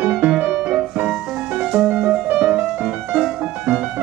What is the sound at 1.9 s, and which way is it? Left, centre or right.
Music, right.